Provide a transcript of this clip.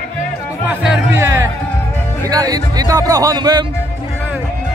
Do parceiro Pierre. E tá aprovando mesmo?